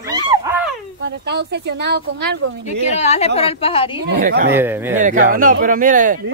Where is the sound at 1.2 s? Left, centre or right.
Right.